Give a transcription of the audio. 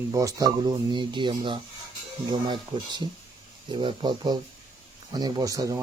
বস্তাগুলো নিয়ে গিয়ে আমরা জমায়েত করছি। এবার পরপর অনেক বস্তা জমা।